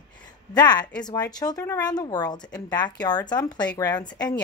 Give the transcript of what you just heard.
That is why children around the world, in backyards, on playgrounds, and